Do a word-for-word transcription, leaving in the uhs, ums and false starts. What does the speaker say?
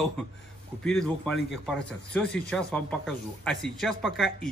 Купили двух маленьких поросят. Все сейчас вам покажу. А сейчас пока.